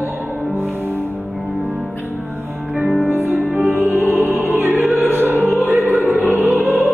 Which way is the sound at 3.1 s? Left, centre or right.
Right.